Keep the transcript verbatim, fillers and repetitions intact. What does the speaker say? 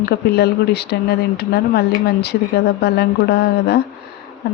ఇంకా పిల్లలు కూడా ఇష్టంగా తింటున్నారు. మళ్ళీ మంచిది కదా, బలం కూడా కదా.